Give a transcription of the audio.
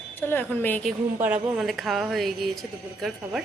চলো এখন মেয়েকে ঘুম পাড়াবো, আমাদের খাওয়া হয়ে গিয়েছে দুপুরকার খাবার।